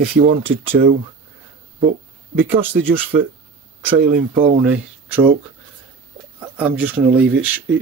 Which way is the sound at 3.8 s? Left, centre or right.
Right.